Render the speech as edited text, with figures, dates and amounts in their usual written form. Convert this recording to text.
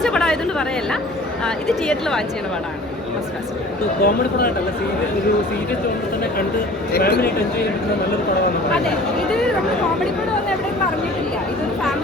പടമായതുകൊണ്ട് പറയല്ല, ഇത് തിയേറ്ററിൽ വാച്ച് ചെയ്യുന്ന പടമാണ്. Must watch. Comedy പടമായിട്ടല്ല, ഒരു സീരിയസ് ജോണർ തന്നെ കണ്ട് ഫാമിലിയായിട്ട് എൻജോയ് ചെയ്യാൻ പറ്റുന്ന നല്ലൊരു പടമാണ്. അതെ, ഇത് നമ്മൾ കോമഡി പടം ഒന്നും എവിടെയും പറഞ്ഞിട്ടില്ല. ഇതൊരു ഫാമിലി.